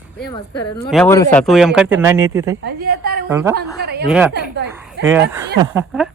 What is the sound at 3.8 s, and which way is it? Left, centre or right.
Speech, right.